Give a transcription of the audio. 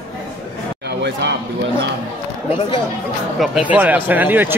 Wasabi, wasabi. Però per favore, appena arriva il